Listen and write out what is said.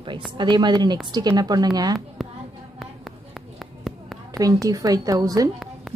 அதே மாதிரி நெக்ஸ்ட்டுக்கு என்ன பண்ணுங்க, 25,000.